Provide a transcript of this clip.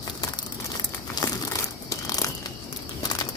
(no speech)